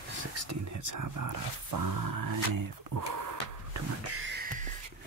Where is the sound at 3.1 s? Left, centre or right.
Right.